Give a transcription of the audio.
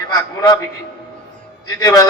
Nefak, munafiki. Titiyo.